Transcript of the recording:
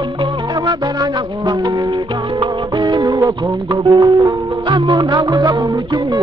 Ewebere anya nwụrụ ilu okongogo. Amụ na awụsa bụrụ chi m.